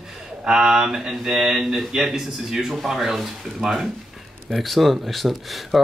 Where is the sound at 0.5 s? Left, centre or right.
Centre.